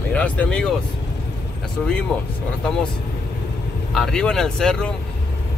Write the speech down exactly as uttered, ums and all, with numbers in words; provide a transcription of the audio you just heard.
Miraste, amigos, ya subimos. Ahora estamos arriba en el cerro.